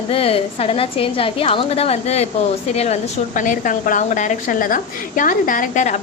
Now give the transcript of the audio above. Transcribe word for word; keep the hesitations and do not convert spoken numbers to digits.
வந்து சடனாக சேஞ்ச் ஆகி அவங்க தான் வந்து இப்போது சீரியல் வந்து ஷூட் பண்ணியிருக்காங்க போல். அவங்க டைரக்ஷனில் தான். யார் டேரக்டர்?